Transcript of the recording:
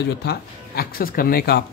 जो था एक्सेस करने का।